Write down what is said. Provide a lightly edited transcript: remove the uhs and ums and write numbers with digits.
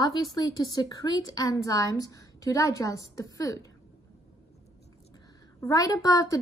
Obviously to secrete enzymes to digest the food. Right above the